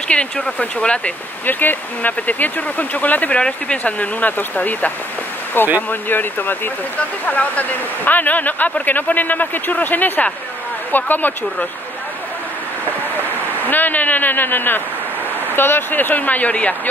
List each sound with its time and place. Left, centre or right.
0.1 s speech: left
1.4 s speech: left
3.3 s speech: left
13.7 s speech: left